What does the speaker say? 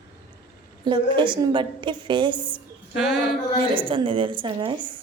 Location బట్టి face మెరుస్తుంది తెలుసా గైస్.